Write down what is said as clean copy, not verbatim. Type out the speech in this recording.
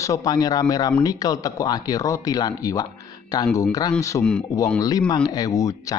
Pangeram-eram nikel tekokake roti lan iwak kanggo ngrangsum wong 5.000.